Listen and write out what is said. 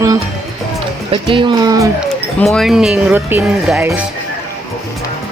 Ito yung morning routine, guys.